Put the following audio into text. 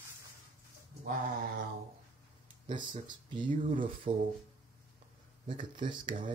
Wow, this looks beautiful. Look at this, guys.